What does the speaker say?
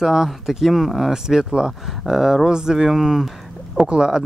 Таким светло-розовым, около.